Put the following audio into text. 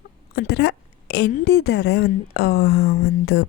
ಒಂಥರ ಎಂಡಿದ್ದಾರೆ ಒಂದು.